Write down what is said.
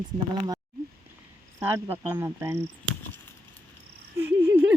இந்த பழம் சாப்பிட்டு பார்க்கலாமா ஃப்ரெண்ட்ஸ்?